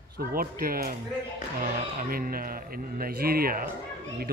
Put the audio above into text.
So what, I mean, in Nigeria, we